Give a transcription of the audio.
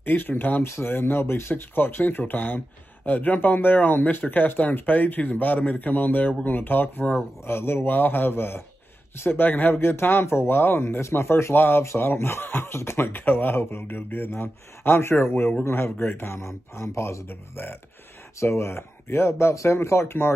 Eastern time, and that'll be 6 o'clock Central time. Jump on there on Mr. Castiron's page. He's invited me to come on there. We're going to talk for a little while, have just sit back and have a good time for a while. And it's my first live, so I don't know how it's going to go. I hope it'll go good, and I'm sure it will. We're going to have a great time. I'm positive of that. So, yeah, about 7 o'clock tomorrow.